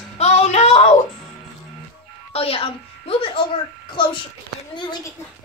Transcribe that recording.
Oh no! Oh yeah, move it over closer. Like,